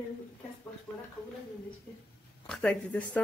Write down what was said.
کس باش باره قبول نمیشه. پختک دوستان.